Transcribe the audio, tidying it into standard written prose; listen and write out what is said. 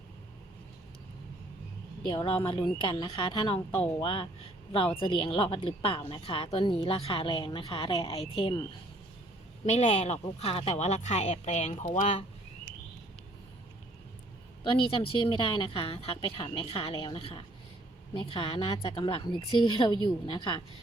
เดี๋ยวเรามาลุ้นกันนะคะ ถ้าน้องโตว่าเราจะเลี้ยงรอดหรือเปล่านะคะต้นนี้ราคาแรงนะคะ rare item ไม่ rare หรอกลูกค้าแต่ว่าราคาแอบแรง เพราะว่า ต้นนี้จำชื่อไม่ได้นะคะ ทักไปถามแม่ค้าแล้วนะคะ แม่ค้าน่าจะกำลังนึกชื่อเราอยู่นะคะ